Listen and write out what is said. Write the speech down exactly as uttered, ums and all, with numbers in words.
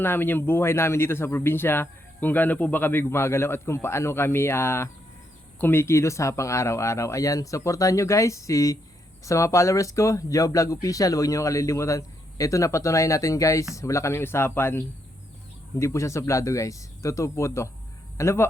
Namin yung buhay namin dito sa probinsya, kung gaano po ba kami gumagalaw at kung paano kami ah, kumikilos sa pang-araw-araw. Ayan, supportahan nyo guys si sa mga followers ko, Joe Vlog Official, huwag nyo kalilimutan. Ito napatunayan natin guys, wala kaming usapan. Hindi po siya suplado guys. Totoo po to. Ano po?